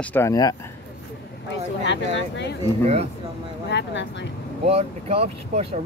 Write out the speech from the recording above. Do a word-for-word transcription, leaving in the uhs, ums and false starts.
Done yet. Wait, so what happened last night? Mm-hmm. Yeah. What happened last night? Well, the cops supposed to.